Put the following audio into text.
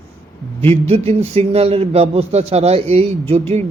বিদ্যুতিন সিগন্যালের ব্যবস্থা ছাড়া এই জটিল।